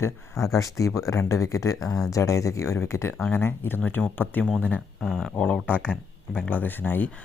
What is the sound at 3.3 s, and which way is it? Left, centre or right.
Speech, left.